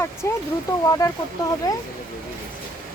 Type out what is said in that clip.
থাকছে, দ্রুত অর্ডার করতে হবে।